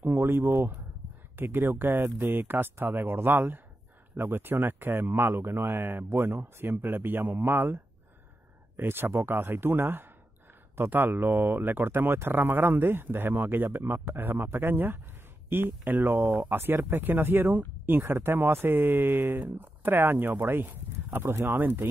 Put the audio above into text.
Un olivo que creo que es de casta de Gordal. La cuestión es que es malo, que no es bueno. Siempre le pillamos mal. Echa pocas aceitunas. Total, le cortemos esta rama grande, dejemos aquellas más pequeñas. Y en los acierpes que nacieron, injertemos hace 3 años por ahí, aproximadamente.